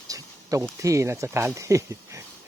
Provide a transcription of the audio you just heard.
ตรงที่นะสถานที่